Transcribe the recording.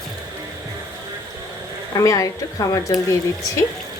আমি আর একটু খাবার জল দিয়ে দিচ্ছি।